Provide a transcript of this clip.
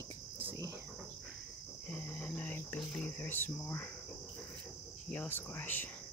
See? And I believe there's more yellow squash.